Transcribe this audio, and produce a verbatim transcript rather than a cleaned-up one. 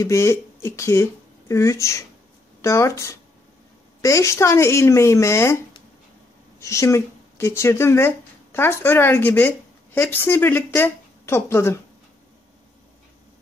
Gibi iki, üç, dört, beş tane ilmeğime şişimi geçirdim ve ters örer gibi hepsini birlikte topladım.